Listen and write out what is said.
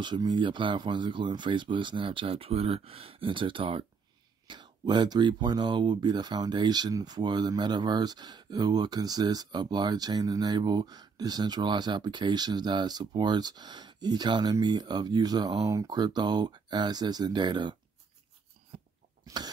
Media platforms, including Facebook, Snapchat, Twitter, and TikTok. Web 3.0 will be the foundation for the metaverse. It will consist of blockchain-enabled decentralized applications that supports economy of user-owned crypto assets and data.